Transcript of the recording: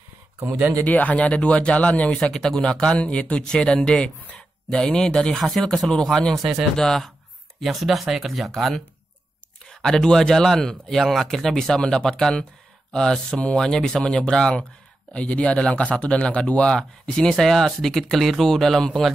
Kemudian jadi hanya ada dua jalan yang bisa kita gunakan, yaitu C dan D. Dan ini dari hasil keseluruhan yang sudah saya kerjakan, ada dua jalan yang akhirnya bisa mendapatkan semuanya bisa menyeberang. Jadi ada langkah 1 dan langkah 2. Di sini saya sedikit keliru dalam pengerjaan.